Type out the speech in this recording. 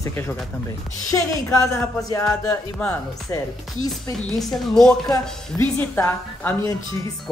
Você quer jogar também. Cheguei em casa, rapaziada, e mano, sério, que experiência louca visitar a minha antiga escola.